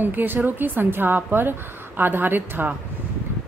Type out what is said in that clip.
पुंकेसरों की संख्या पर आधारित था।